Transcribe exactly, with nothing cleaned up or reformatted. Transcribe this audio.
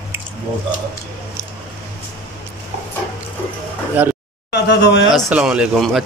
बहुत आला। यार। अस्सलाम वालेकुम।